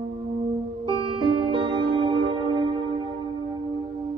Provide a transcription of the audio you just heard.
(no speech)